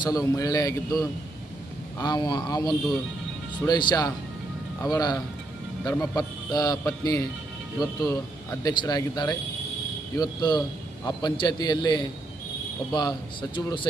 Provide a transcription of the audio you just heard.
ಮಹಿಳೆಯಾಗಿದ್ದು ಆ ಒಂದು ಸುರೇಶ ಅವರ ಪತ್ನಿ ಇವತ್ತು ಅಧ್ಯಕ್ಷರಾಗಿದ್ದಾರೆ. ಇವತ್ತು ಆ ಪಂಚಾಯತಿಯಲ್ಲಿ ಒಬ್ಬ ಸಚಿವರು.